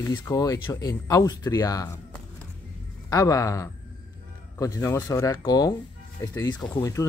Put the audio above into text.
Disco hecho en Austria. ABBA. Continuamos ahora con este disco Juventud.